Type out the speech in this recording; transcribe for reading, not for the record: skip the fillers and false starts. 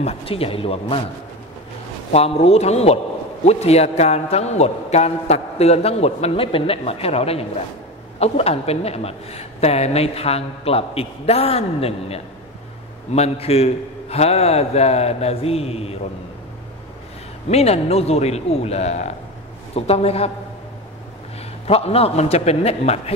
มัตที่ใหญ่หลวงมาก ความรู้ทั้งหมดวิทยาการทั้งหมดการตักเตือนทั้งหมดมันไม่เป็นเนืมัดให้เราได้อย่างไร อัลกุรอานเป็นเนืมัดแต่ในทางกลับอีกด้านหนึ่งเนี่ย มันคือฮาซานะซีรุน มินันนุซุริลอูลา ถูกต้องไหมครับ เพราะนอกมันจะเป็นเนืมัดให้